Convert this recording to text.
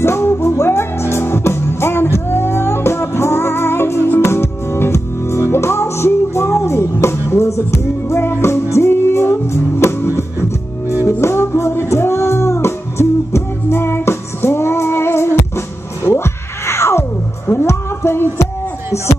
Overworked and underpaid. Well, all she wanted was a big record deal. But look what it done to Britney Spears. Wow! When life ain't fair,